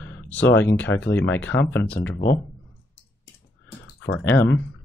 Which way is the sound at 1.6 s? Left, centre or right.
Centre.